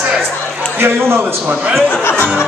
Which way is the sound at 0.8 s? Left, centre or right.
Right.